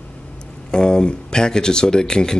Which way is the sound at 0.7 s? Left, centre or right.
Centre.